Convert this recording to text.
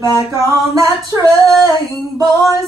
Back on that train, boys.